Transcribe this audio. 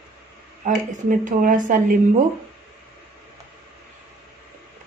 और इसमें थोड़ा सा नींबू।